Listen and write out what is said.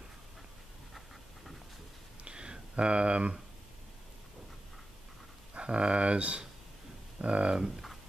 Has